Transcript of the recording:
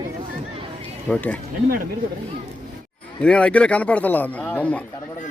Okay. రండి madam, మీరు కూడా రండి. ఎందుకంటే అగ్గిలో కనపడతలా బొమ్మ.